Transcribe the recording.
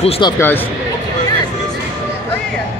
Cool stuff, guys.